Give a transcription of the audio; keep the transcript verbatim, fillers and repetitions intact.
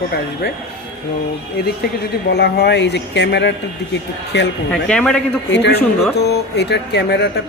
আসবে। তো এদিক থেকে যদি বলা হয়, এই যে ক্যামেরাটার দিকে একটু খেয়াল করবেন। হ্যাঁ, ক্যামেরা কিন্তু খুবই এটার সুন্দর। মূলত এটার ক্যামেরাটা।